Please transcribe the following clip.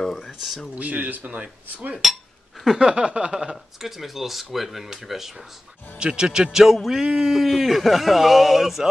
That's so weird. You should have just been like, squid. It's good to mix a little squid in with your vegetables. Joey! What's